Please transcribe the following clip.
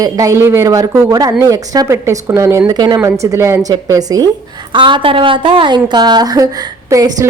Daily wear వరకు కూడా అన్నీ ఎక్స్ట్రా పెట్టేసుకున్నాను, ఎందుకైనా మంచిదిలే అని చెప్పేసి. ఆ తర్వాత ఇంకా పేస్టులు.